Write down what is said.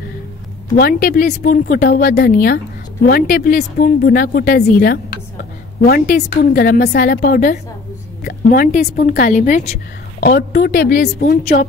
1 tablespoon कुटा हुआ धनिया, 1 टेबलस्पून भुना कुटा ज़ीरा, 1 टीस्पून गरम मसाला पाउडर, 1 टीस्पून काली मिर्च और 2 टेबलस्पून चॉप।